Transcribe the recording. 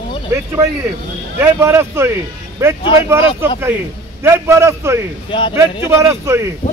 बेच भाई, दे 1200 ही, बेच भाई 1200 का ही, दे 1200 ही, बेच 1200 ही।